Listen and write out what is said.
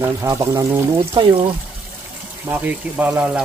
Habang nanonood kayo, malalaman.